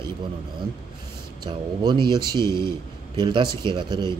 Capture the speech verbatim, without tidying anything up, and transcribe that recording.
이 번호는. 자, 오 번이 역시 별 다섯 개가 들어있는.